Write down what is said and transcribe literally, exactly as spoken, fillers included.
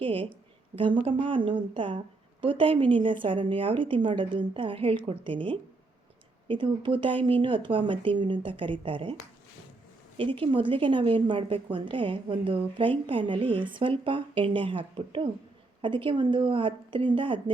ಘಮ ಘಮ ಅನ್ನುವಂಥ ಬೂತಾಯಿ ಮೀನಿನ ಸಾರನ್ನು ಯಾವ ರೀತಿ ಮಾಡೋದು ಅಂತ ಹೇಳ್ಕೊಡ್ತೀನಿ. ಇದು ಬೂತಾಯಿ ಮೀನು ಅಥವಾ ಮತ್ತಿ ಮೀನು ಅಂತ ಕರೀತಾರೆ. ಇದಕ್ಕೆ ಮೊದಲಿಗೆ ನಾವೇನು ಮಾಡಬೇಕು ಅಂದರೆ, ಒಂದು ಫ್ರೈಯಿಂಗ್ ಪ್ಯಾನಲ್ಲಿ ಸ್ವಲ್ಪ ಎಣ್ಣೆ ಹಾಕಿಬಿಟ್ಟು ಅದಕ್ಕೆ ಒಂದು ಹತ್ತರಿಂದ ಹದಿನೈದು.